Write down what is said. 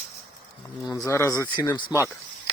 Зараз зацінимо смак.